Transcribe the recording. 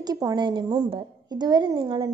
പോണതിന് മുമ്പ് ഇതുവരെ നിങ്ങൾ